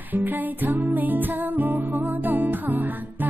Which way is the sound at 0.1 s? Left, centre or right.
Right.